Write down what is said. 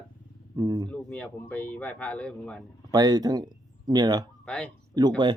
ลูกเมียผมไปไหว้พระเลยเมื่อวานเนี่ย ไปทั้งเมียเหรอ ไป ลูกไป